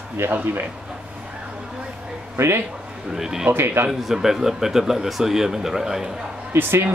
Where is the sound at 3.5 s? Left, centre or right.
Right.